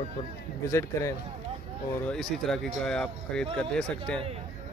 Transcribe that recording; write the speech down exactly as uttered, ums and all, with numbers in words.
पर विज़िट करें और इसी तरह की गाय आप ख़रीद कर दे सकते हैं।